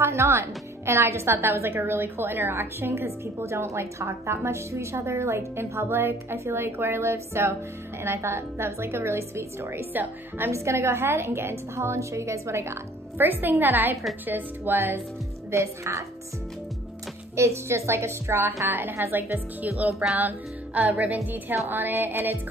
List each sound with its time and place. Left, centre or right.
0.0 s a woman's voice: right
10.5 s a woman's voice: right
13.2 s a woman's voice: right
15.5 s a woman's voice: right
17.4 s a woman's voice: right
20.2 s music: right
21.0 s a woman's voice: right